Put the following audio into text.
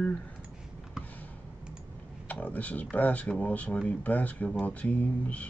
This is basketball, so I need basketball teams.